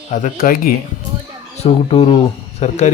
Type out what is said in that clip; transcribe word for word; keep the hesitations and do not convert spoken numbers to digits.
ಅದಕ್ಕಾಗಿ ಸುಗಟೂರು ಸರ್ಕಾರಿ.